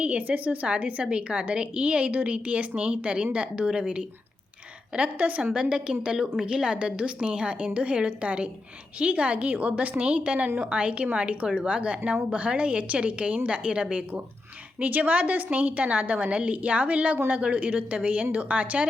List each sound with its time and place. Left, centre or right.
0.0 s a woman's voice: right